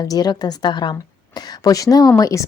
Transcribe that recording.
В Дірект Інстаграм. Почнемо ми із